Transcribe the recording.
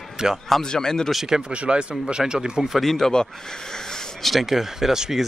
Ja, haben sich am Ende durch die kämpferische Leistung wahrscheinlich auch den Punkt verdient, aber ich denke, wer das Spiel gesehen